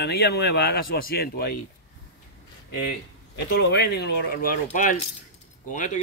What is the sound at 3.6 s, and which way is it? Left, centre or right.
A man's voice, left.